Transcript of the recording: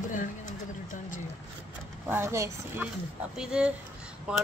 നമുക്കത് റിട്ടേൺ ചെയ്യാം. അപ്പോൾ ഇത്.